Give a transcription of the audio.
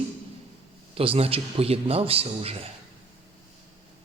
То значить, поєднався вже.